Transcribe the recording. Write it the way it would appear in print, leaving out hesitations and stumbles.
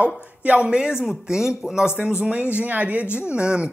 E ao mesmo tempo nós temos uma engenharia dinâmica.